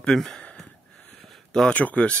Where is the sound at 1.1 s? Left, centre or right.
Centre.